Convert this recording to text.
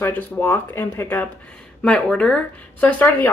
So I just walk and pick up my order. So I started the